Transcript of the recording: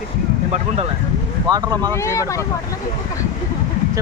నేను పట్టుకుంటా, వాటర్లో మాత్రం చేయబడిపోతా.